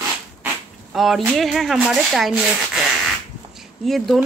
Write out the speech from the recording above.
और ये है हमारे टाइनियस। ये दोनों।